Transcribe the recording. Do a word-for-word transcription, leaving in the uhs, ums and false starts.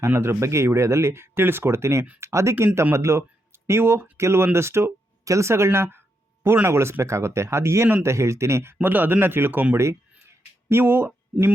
ಅನ್ನೋದ್ರ ಬಗ್ಗೆ ಈ ವಿಡಿಯೋದಲ್ಲಿ ತಿಳಿಸ್ಕೊಡ್ತೀನಿ. ಅದಕ್ಕಿಂತ ಮೊದಲು ನೀವು ಕೆಲವೊಂದಷ್ಟು ಕೆಲಸಗಳನ್ನ ಪೂರ್ಣಗೊಳಿಸ್ಬೇಕಾಗುತ್ತೆ. ಅದು ಏನು ಅಂತ ಹೇಳ್ತೀನಿ, ಮೊದಲು ಅದನ್ನು ತಿಳ್ಕೊಂಬಿಡಿ. ನೀವು ನಿಮ್ಮ.